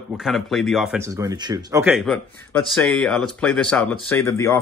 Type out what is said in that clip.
What kind of play the offense is going to choose. Okay, but let's say, let's play this out. Let's say that the